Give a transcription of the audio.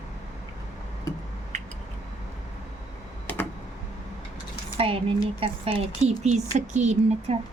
กาแฟนะเนี่ยกาแฟทีพีสกินนะคะ